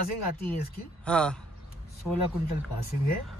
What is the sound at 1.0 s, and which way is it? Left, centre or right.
Speech, centre.